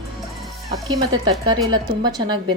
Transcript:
ಅಕ್ಕಿ ಮತ್ತು ತರಕಾರಿ ಎಲ್ಲ ತುಂಬ ಚೆನ್ನಾಗಿ.